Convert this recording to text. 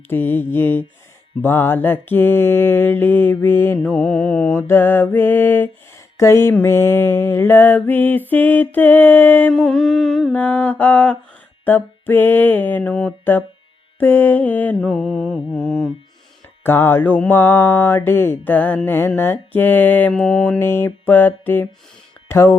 ಬಾಲಕೇಳಿ ವಿನೋದವೇ ಕೈಮೇಳವಿಸಿತೆ ಮುನ್ನ ತಪ್ಪೇನು ತಪ್ಪೇನು. ಕಾಳು ಮಾಡಿದ ನೆನಕೆ ಮುನಿಪತಿ.